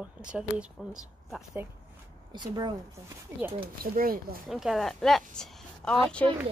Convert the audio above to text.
Instead of these ones, that thing. It's a brilliant thing. It's brilliant. It's a brilliant ball. Okay, let Archie.